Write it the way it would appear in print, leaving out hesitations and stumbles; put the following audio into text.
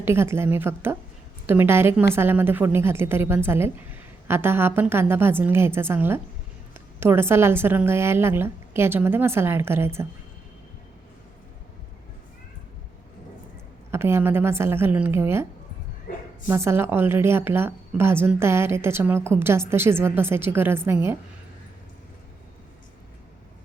घातला आहे मी फक्त. तुम्ही डायरेक्ट मसाल्यामध्ये फोडणी घातली तरी पण चालेल. आता हा पण कांदा भाजून घ्यायचा चांगला. थोडासा लालसर रंग यायला लागला की याच्यामध्ये मसाला ॲड करायचा. आपण यामध्ये मसाला घालून घेऊया. मसाला ऑलरेडी आपला भाजून तयार आहे, त्याच्यामुळं खूप जास्त शिजवत बसायची गरज नाही आहे.